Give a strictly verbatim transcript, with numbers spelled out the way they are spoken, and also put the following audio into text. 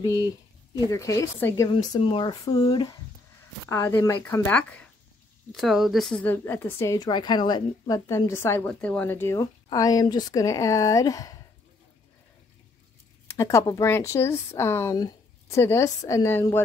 Be either case. I give them some more food, uh, they might come back. So this is the at the stage where I kind of let, let them decide what they want to do. I am just going to add a couple branches um, to this, and then what